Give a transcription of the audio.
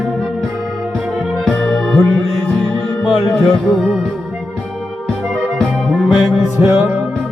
흘리지 말자고 맹세한.